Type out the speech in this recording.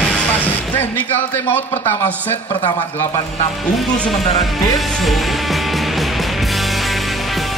Pas technical time out pertama, set pertama 8-6 unggul sementara Denso.